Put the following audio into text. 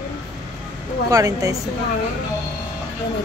45.